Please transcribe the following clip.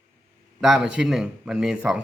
ได้มาชิ้นหนึ่งมันมีสอง